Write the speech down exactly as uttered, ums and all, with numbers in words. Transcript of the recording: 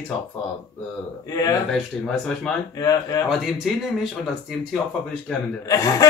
T-Opfer äh, Ja. in der Welt stehen, weißt du, was ich meine? Ja, ja. Aber D M T nehme ich und als D M T-Opfer will ich gerne in der Welt.